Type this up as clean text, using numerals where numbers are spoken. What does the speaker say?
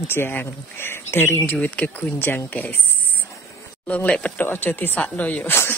Dari Juwet ke Gunjang, guys. Long lek petuk aja disakno yo.